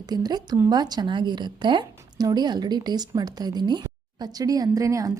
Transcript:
ತಿಂದರೆ ತುಂಬ ಚೆನ್ನಾಗಿರುತ್ತೆ. ನೋಡಿ, ಆಲ್ರೆಡಿ ಟೇಸ್ಟ್ ಮಾಡ್ತಾ ಇದ್ದೀನಿ. ಪಚ್ಚಡಿ ಅಂದ್ರೇ ಆಂಧ್ರ.